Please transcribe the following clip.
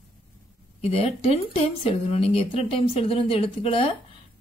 இதை 10 டைம்ஸ் எழுதணும். நீங்கள் எத்தனை டைம்ஸ் எழுதணும் இந்த எழுத்துக்களை?